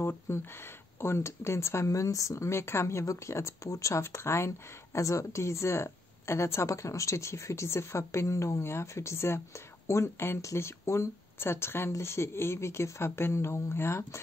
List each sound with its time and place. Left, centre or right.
0.0 s speech: left
4.0 s speech: left
10.4 s speech: left